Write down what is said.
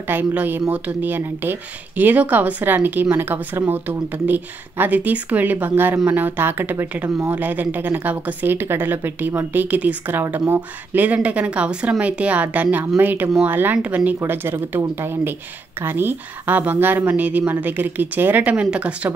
టైంలో ఏమవుతుంది అని అంటే ఏదో ఒక అవసరానికి మనకు అవసరం అవుతూ ఉంటుంది. అది తీసుకువెళ్ళి బంగారం మనం తాకట్టు పెట్టడమో, లేదంటే కనుక ఒక సేటు కడలో పెట్టి వడ్డీకి తీసుకురావడమో, లేదంటే కనుక అవసరమైతే దాన్ని అమ్మేయటమో అలాంటివన్నీ కూడా జరుగుతూ ఉంటాయండి. కానీ ఆ బంగారం అనేది మన దగ్గరికి చేరటం ఎంత కష్టం.